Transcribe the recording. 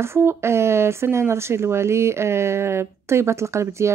عرفوا الفنان رشيد الوالي طيبة القلب ديالو.